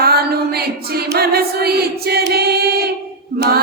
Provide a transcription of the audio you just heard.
తాను మెచ్చి మనసు ఇచ్చనే.